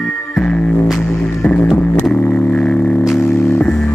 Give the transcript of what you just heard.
(no speech)